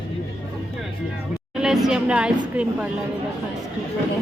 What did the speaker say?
চলে এসেছি আমরা আইসক্রিম পার্লারে। দেখো আইসক্রিম।